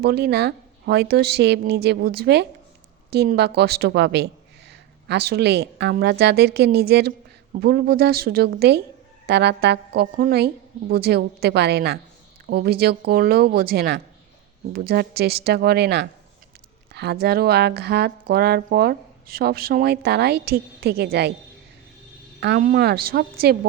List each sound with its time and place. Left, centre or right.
0.0 s a woman's voice: right
22.4 s speech: right